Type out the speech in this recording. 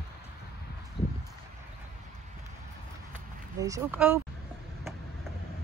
Deze ook open.